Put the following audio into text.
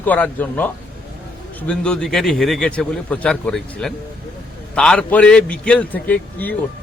করার জন্য শুভেন্দু অধিকারী হেরে গেছে বলে প্রচার করেছিলেন। তারপরে বিকেল থেকে কি